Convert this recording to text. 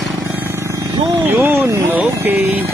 Yun, okay.